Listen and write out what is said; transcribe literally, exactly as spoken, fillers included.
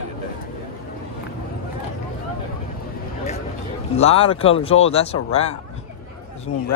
A lot of colors. Oh, that's a wrap. This one wrap.